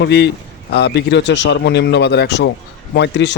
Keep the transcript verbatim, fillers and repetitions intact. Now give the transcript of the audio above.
মুরগি বিক্রি হচ্ছে সর্বনিম্ন বাজার একশো পঁয়ত্রিশ।